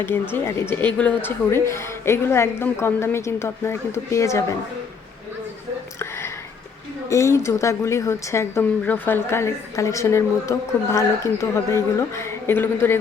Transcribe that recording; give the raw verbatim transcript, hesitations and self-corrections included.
গেঞ্জি। আর এই যে এইগুলো হচ্ছে হুডি, এগুলো একদম কম দামে কিন্তু আপনারা কিন্তু পেয়ে যাবেন। এই জুতাগুলি হচ্ছে একদম রোফাল কালেকশনের মতো, খুব ভালো কিন্তু হবে এগুলো। এগুলো কিন্তু।